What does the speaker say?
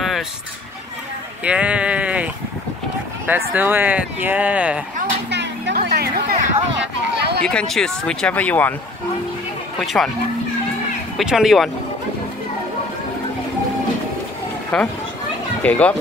First. Yay! Let's do it. Yeah. You can choose whichever you want. Which one? Which one do you want? Huh? Okay, go up.